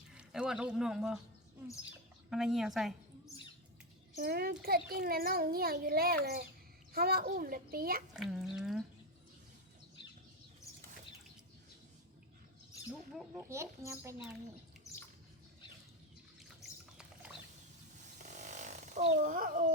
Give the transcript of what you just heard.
ไอ้อ้วนอุ้มน้องบ่ มันละเหี่ยวใส่ แท้จริงนะน้องเหี่ยวอยู่แล้วเลย เฮามาอุ้มแล้วเปียก ลุก ลุก ลุก เฮ็ดหยังเป็นแนวนี้ โอ้ โอ้